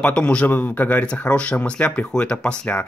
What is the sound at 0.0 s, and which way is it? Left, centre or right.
Speech, centre.